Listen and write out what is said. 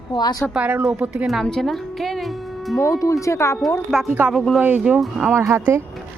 ও আর সব পায়রাগুলো ওপর থেকে নামছে না, খেয়ে নে। মৌ তুলছে কাপড়, বাকি কাপড়গুলো এই যে আমার হাতে।